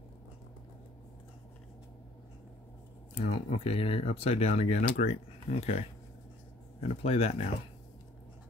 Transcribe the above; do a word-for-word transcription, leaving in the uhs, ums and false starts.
Oh, okay, you're upside down again. Oh, great. Okay. I'm gonna play that now.